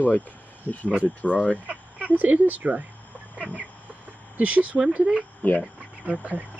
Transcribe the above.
Like you should let it dry. It is dry. Did she swim today? Yeah. Okay.